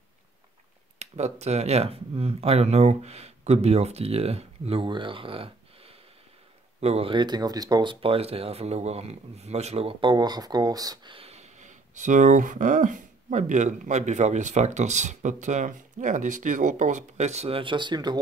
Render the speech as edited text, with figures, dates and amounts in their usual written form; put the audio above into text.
But yeah, I don't know. Could be of the lower rating of these power supplies. They have a much lower power, of course. So might be various factors. But yeah, these old power supplies just seem to hold.